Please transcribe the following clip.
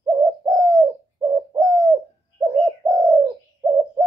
(no speech)